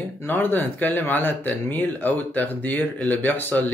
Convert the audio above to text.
النهاردة هنتكلم على التنميل أو التخدير اللي بيحصل.